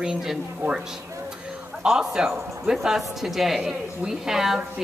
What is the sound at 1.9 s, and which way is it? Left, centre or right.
A woman's voice, centre.